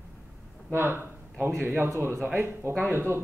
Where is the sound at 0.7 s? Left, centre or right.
Right.